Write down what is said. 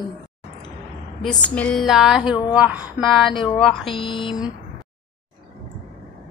बिस्मिल्लाहिर्रहमानिर्रहीम।